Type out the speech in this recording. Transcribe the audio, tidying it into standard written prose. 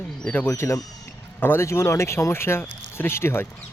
যেটা বলছিলাম, আমাদের জীবনে অনেক সমস্যা সৃষ্টি হয়।